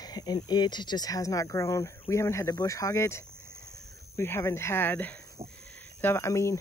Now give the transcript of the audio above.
And it just has not grown. We haven't had to bush hog it. We haven't had, I mean,